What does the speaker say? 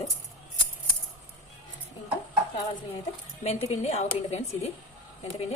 ఇంకా కావాల్సినవి అయితే మెంతిపిండి, ఆవు పిండి ఫ్రెండ్స్. ఇది మెంతిపిండి.